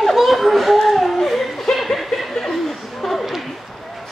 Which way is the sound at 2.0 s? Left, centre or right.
Centre.